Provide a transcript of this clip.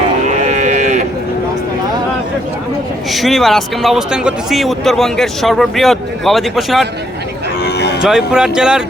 শনিবার। আজকে আমরা অবস্থান করতেছি উত্তরবঙ্গের সর্ববৃহৎ গবাদি পশুহাট জয়পুরহাট জেলার।